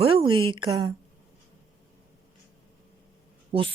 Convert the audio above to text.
Велика. У.